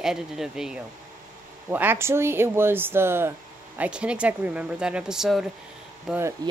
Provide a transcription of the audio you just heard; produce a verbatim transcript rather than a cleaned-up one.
Edited a video. Well, actually, it was the... I can't exactly remember that episode, but yeah.